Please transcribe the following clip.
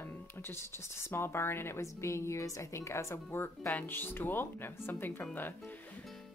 which is just a small barn, and it was being used, I think, as a workbench stool. You know, something from the